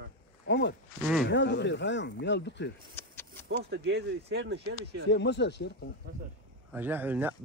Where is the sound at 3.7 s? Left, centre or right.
Right.